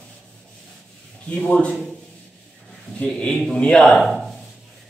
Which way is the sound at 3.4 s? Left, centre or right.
Centre.